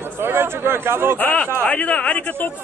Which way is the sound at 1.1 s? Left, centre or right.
Left.